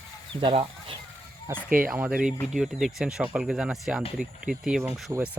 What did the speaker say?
যারা আজকে আমাদের এই ভিডিওটি দেখছেন সকলকে জানাচ্ছি আন্তরিক প্রীতি এবং শুভেচ্ছা।